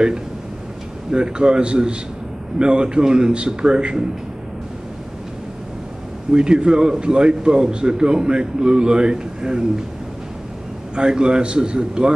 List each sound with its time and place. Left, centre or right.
1.1 s a man's voice: right
6.3 s a man's voice: right
11.0 s a man's voice: right